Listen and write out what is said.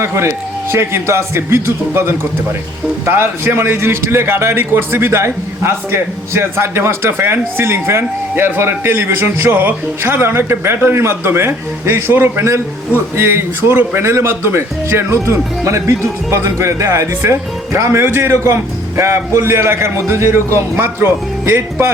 করে সে কিন্তু আজকে বিদ্যুৎ উৎপাদন করতে পারে। তার সে মানে এই জিনিসটি নিয়ে গাড়াগাড়ি করছে বিদায় আজকে সে 4টে 5টা fan, ceiling fan, এরপরে টেলিভিশন সহ সাধারণ একটা ব্যাটারির মাধ্যমে এই সৌর প্যানেলের মাধ্যমে সে নতুন মানে বিদ্যুৎ উৎপাদন করে দেখায় দিছে। গ্রামেও যে এরকম পল্লী এলাকার মধ্যে যে এরকম মাত্র 8 পাস।